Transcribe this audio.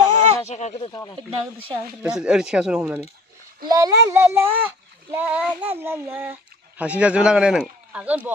ओरै थिखांसनो हमनानै। ला ला ला ला ला ला ला ला। हारसिं जाजोबनो हागोन ना नों? हागोन।